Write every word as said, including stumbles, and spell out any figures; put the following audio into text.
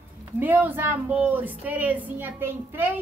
Meus amores, Terezinha tem três.